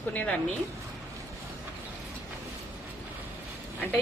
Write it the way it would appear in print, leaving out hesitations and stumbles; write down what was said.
కునేదాన్ని. అంటే.